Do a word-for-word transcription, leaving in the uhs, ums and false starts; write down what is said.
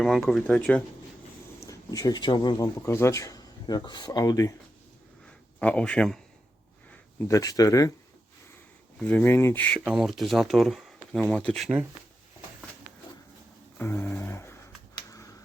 Siemanko, witajcie. Dzisiaj chciałbym Wam pokazać, jak w Audi A osiem D cztery wymienić amortyzator pneumatyczny.